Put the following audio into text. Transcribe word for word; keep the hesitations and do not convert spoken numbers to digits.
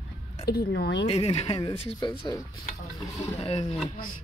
Eighty-nine. eighty-nine, that's expensive.